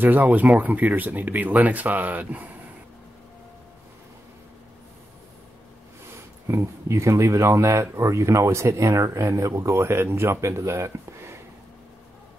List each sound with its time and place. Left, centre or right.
0.0 s speech: right
6.4 s speech: right